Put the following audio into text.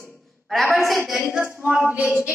બરાબર છે? There is a small village.